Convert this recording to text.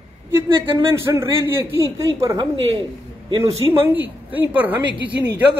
जितने कन्वेंशन रैलियां की, कहीं पर हमने NOC मांगी, कहीं पर हमें किसी ने इजाजत।